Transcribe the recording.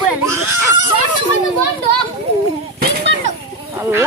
আল্লাহ।